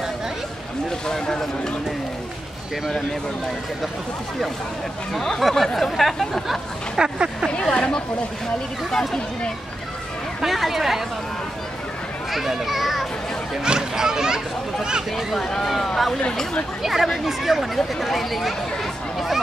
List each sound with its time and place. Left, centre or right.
1.0 s speech: centre
5.1 s speech: centre
7.0 s a child's voice: centre
7.7 s speech: left
8.9 s speech: centre
10.4 s speech: centre
12.3 s a child's voice: centre
13.7 s a child's voice: centre
15.3 s speech: centre
16.8 s speech: centre
19.1 s chatter: centre